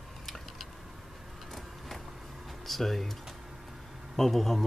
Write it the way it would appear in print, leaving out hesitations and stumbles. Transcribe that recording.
It's a mobile home.